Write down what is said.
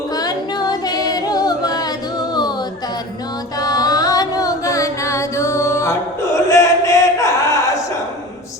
కన్ను తెరువదు తన్ను తాను గనదు. అట్టులనే నా.